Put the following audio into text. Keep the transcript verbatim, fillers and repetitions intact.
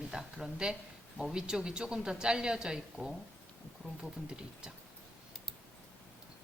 그런데 뭐 위쪽이 조금 더 잘려져 있고 그런 부분들이 있죠.